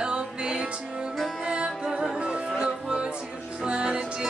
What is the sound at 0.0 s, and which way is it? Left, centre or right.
Music, right.